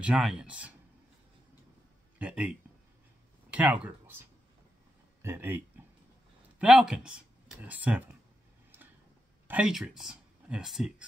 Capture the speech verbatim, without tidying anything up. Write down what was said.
Giants at eight. Cowgirls at eight. Falcons at seven. Patriots at six.